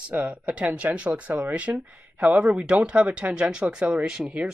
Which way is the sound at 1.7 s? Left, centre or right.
Right.